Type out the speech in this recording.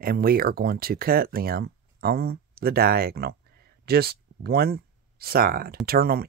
And we are going to cut them on the diagonal, just one side, and turn them